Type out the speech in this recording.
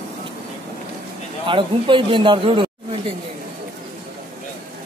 ఆడ గుంపు అయిపోయింది, ఆడ చూడు. మెయింటైన్ చేయండి.